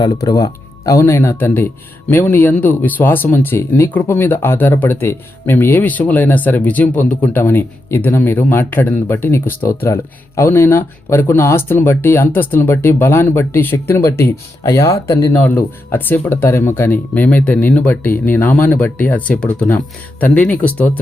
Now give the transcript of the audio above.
ప్రభా. అవునైనా తండ్రి, మేము నీ యందు విశ్వాసముంచి నీ కృప మీద ఆధారపడితే మేము ఏ విషయంలో సరే విజయం పొందుకుంటామని ఈ దినం మీరు మాట్లాడిన బట్టి నీకు స్తోత్రాలు. అవునైనా వారికి ఉన్న ఆస్తులను బట్టి, అంతస్తులను బట్టి, బలాన్ని బట్టి, శక్తిని బట్టి అయా తండ్రి వాళ్ళు అతిశయపడతారేమో, కానీ మేమైతే నిన్ను బట్టి, నీ నామాన్ని బట్టి అతిశయపడుతున్నాం తండ్రి. నీకు స్తోత్రాలు.